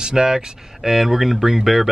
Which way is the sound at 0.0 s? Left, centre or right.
Centre.